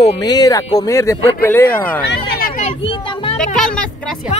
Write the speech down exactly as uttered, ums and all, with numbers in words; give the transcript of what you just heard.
Comer, a comer, después pelean. Te calmas, gracias.